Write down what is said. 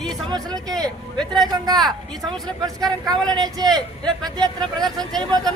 ఈ సమస్యలకి వ్యతిరేకంగా ఈ సమస్యల పరిష్కారం కావాలనేసి రేపు పెద్ద ఎత్తున ప్రదర్శన చేయబోతున్నాం.